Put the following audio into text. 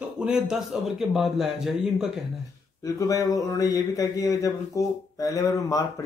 तो उन्हें 10 ओवर के बाद लाया जाए, ये उनका कहना है। बिल्कुल भाई, उन्होंने ये भी कहा कि जब उनको पहले ओवर में मार पड़ी।